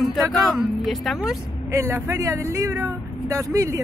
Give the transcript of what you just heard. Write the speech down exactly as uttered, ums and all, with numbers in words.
Com y estamos en la Feria del Libro dos mil.